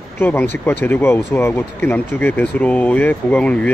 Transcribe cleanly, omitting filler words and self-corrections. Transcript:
축조 방식과 재료가 우수하고 특히 남쪽의 배수로의 보강을 위해.